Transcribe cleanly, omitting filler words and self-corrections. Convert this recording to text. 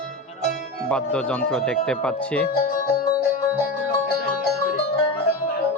বাদ্যযন্ত্র দেখতে পাচ্ছি।